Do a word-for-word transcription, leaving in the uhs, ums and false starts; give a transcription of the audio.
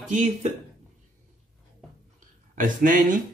Teeth أسناني.